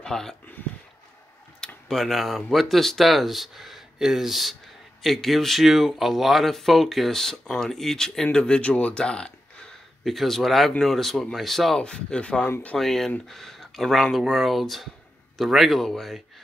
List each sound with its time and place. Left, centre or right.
0.0 s speech: centre
0.6 s a sound: left
1.9 s speech: centre
10.0 s speech: centre
11.8 s speech: centre
12.7 s speech: centre